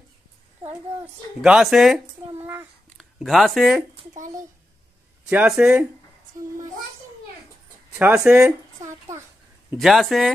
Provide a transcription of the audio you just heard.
गा से, घा से, चा से, छा से, जा से।